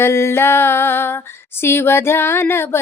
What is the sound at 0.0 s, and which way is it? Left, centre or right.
Music, left.